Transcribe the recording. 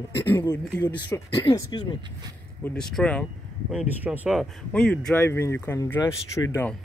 You go destroy. Excuse me. Go destroy them. When you destroy, so when you drive in, you can drive straight down.